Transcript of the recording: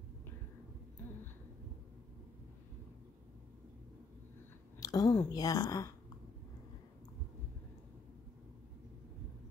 Oh, yeah.